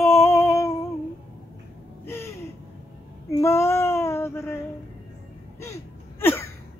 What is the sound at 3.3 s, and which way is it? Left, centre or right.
Child singing, centre.